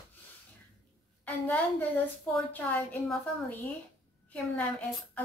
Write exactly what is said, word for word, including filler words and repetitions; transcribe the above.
And then there is four child in my family. His name is.